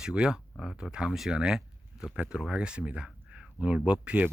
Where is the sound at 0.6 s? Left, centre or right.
Centre.